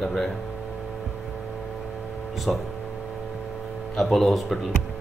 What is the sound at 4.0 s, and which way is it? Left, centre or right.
Speech, centre.